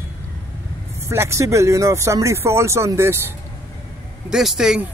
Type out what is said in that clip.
Flexible, you know, if somebody falls on this thing